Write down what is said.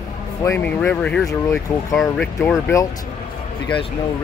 Flaming River, here's a really cool car Rick Dorr built. If you guys know